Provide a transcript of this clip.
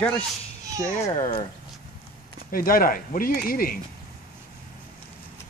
Gotta share. Hey, Dai Dai, what are you eating?